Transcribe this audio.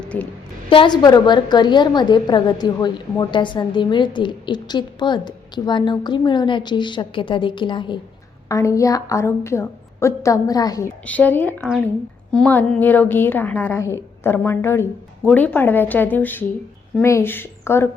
त्याचबरोबर करिअरमध्ये प्रगती होईल, मोठ्या संधी मिळतील, इच्छित पद किंवा नोकरी मिळवण्याची शक्यता देखील आहे आणि या आरोग्य उत्तम राहील. शरीर आणि मन निरोगी राहणार आहे. तर मंडळी, गुढीपाडव्याच्या दिवशी मेष, कर्क.